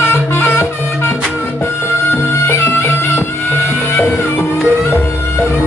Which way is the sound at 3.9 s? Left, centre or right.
Left.